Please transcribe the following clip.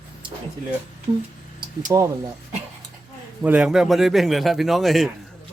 นี่สิเลย พี่พ่อมันแล้ว เมื่อแรงแม่ไม่ได้เบ่งเลยนะพี่น้องเอ้ย